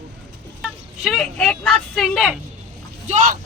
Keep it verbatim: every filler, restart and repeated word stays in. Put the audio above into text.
श्री एकनाथ शिंदे जो.